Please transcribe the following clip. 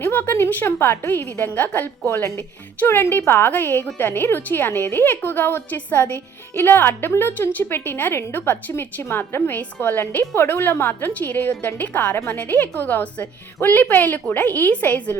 ఒక నిమిషం పాటు ఈ విధంగా కలుపుకోవాలండి. చూడండి, బాగా ఏగుతనే రుచి అనేది ఎక్కువగా వచ్చేస్తుంది. ఇలా అడ్డంలో చుంచి పెట్టిన 2 పచ్చిమిర్చి మాత్రం వేసుకోవాలండి. పొడవులో మాత్రం చీరేయొద్దండి, కారం అనేది ఎక్కువగా వస్తుంది. ఉల్లిపాయలు కూడా ఈ సైజులో.